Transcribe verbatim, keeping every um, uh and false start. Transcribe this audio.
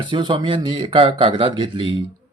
नरसिंहस्वामी यांनी एका कागदात घेतली.